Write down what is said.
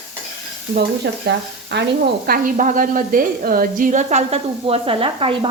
बघू शकता. आणि हो, काही भागांमध्ये जिरं चालतात उपवासाला, काही.